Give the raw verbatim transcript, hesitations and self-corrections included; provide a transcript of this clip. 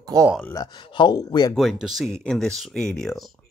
Call. How we are going to see in this video.